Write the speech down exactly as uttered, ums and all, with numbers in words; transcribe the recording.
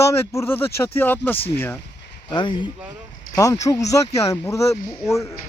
Ahmet burada da çatıya atmasın ya. Yani tam çok uzak yani. Burada bu, o.